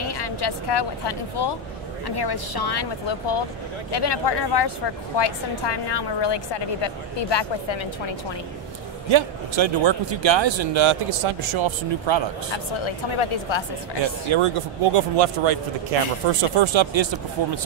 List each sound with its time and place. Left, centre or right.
0.1 s a woman's voice: left
9.1 s speech: right
12.4 s speech: left
14.3 s speech: right
15.9 s speech: right
16.5 s speech: right